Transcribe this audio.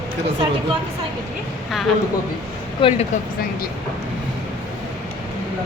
साठी कॉफी सांगितली. हां. Cold coffee. Cold coffee सांगितली.